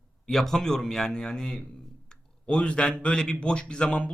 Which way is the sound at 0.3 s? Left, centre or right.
Centre.